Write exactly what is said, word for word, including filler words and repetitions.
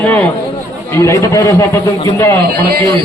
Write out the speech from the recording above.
ఈ రైతు భరోసా పథకం కింద మనకి.